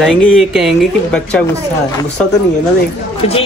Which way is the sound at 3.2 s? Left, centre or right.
Centre.